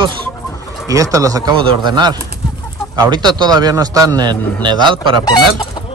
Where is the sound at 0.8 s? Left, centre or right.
Centre.